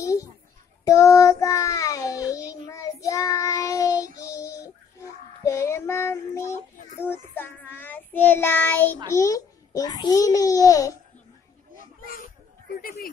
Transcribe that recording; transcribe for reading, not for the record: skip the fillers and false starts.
तो गाय मर जाएगी, फिर मम्मी दूध कहाँ से लाएगी, इसीलिए।